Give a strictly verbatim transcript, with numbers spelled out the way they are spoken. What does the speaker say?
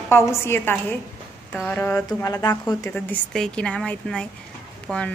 पाऊस येत आहे, तर तुम्हाला दाखवते. तर दिसतंय की नाही माहीत नाही, पण.